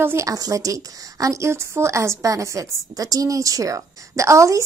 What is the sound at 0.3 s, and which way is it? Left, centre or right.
A woman's voice, right.